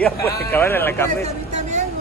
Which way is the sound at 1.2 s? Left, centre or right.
Right.